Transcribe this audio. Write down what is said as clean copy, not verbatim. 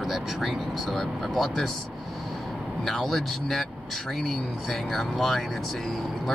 That training. So I bought this KnowledgeNet training thing online. It's a